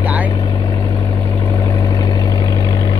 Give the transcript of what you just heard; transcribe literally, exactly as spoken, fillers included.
Chạy.